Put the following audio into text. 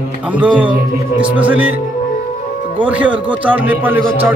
हाम्रो स्पेसली गोर्खेहरूको चाड, नेपालीको चाड।